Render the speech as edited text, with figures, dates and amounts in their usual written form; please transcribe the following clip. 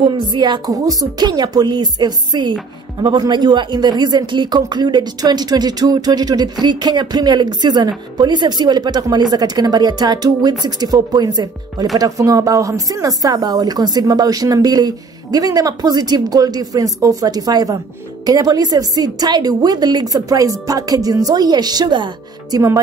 Zungumzia kuhusu Kenya Police FC ambapo tunajua in the recently concluded 2022-2023 Kenya Premier League season, Police FC walipata kumaliza katika nambari ya tatu with 64 points. Walipata kufunga mabao 57, waliconcede mabao 22, giving them a positive goal difference of 35. Kenya Police FC tied with the league surprise package Nzoia Sugar, timu ambayo